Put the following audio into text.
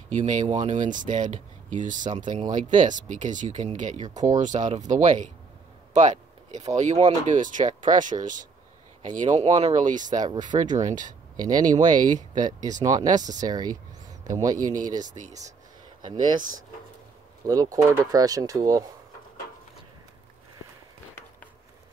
You may want to instead use something like this because you can get your cores out of the way. But if all you want to do is check pressures and you don't want to release that refrigerant in any way that is not necessary, then what you need is these. And this little core depression tool.